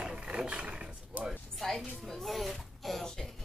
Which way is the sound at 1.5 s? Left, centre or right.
Centre.